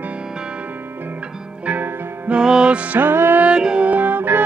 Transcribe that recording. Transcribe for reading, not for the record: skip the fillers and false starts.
No sign of